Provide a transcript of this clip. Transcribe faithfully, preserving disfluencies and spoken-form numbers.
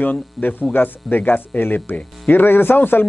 De fugas de gas L P. Y regresamos al